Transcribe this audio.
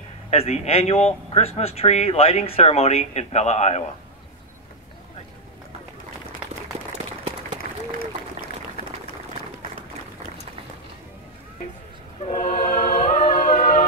As the annual Christmas tree lighting ceremony in Pella, Iowa.